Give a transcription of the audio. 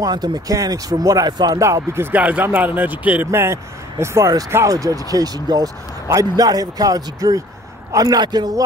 Quantum mechanics from what I found out, because guys, I'm not an educated man as far as college education goes. I do not have a college degree. I'm not gonna lie.